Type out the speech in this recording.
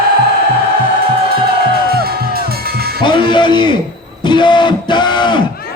언론이 필요 없다.